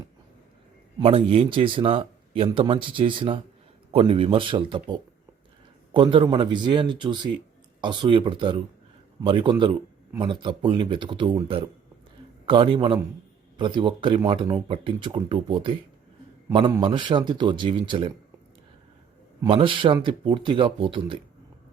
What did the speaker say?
మనం ఏం చేసినా, ఎంత మంచి చేసినా కొన్ని విమర్శలు తప్పవు. కొందరు మన విజయాన్ని చూసి అసూయపడతారు, మరికొందరు మన తప్పుల్ని వెతుకుతూ ఉంటారు. కానీ మనం ప్రతి ఒక్కరి మాటను పట్టించుకుంటూ పోతే మనం మనశ్శాంతితో జీవించలేం. మనశ్శాంతి పూర్తిగా పోతుంది.